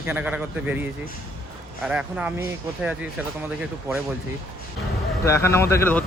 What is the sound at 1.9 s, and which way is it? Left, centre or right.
Speech, centre.